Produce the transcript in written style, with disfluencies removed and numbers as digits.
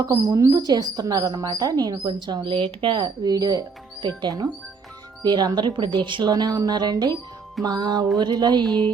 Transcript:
ఒక ముందు చేస్తున్నారనమాట. నేను కొంచెం లేట్గా వీడియో పెట్టాను. వీరందరూ ఇప్పుడు దీక్షలోనే ఉన్నారండి. మా ఊరిలో ఈ